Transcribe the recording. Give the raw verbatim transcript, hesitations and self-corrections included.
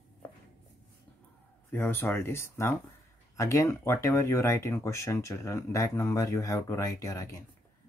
You have solved this. Now again, whatever you write in question, children, that number you have to write here again.